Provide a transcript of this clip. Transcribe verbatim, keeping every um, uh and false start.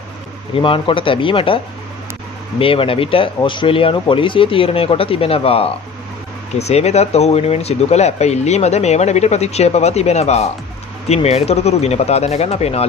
Remand කොට තැබීමට මේ වන විට ඕස්ට්‍රේලියානු පොලිසිය තීරණය කොට තිබෙනවා. කෙසේ වෙතත් ඔහු වෙනුවෙන් සිදු කළ ඇප ඉල්ලීමද මේ වන විට ප්‍රතික්ෂේපව තිබෙනවා. ඉතින් මේ වැනි තොරතුරු දිනපතා දැනගන්න අපේ.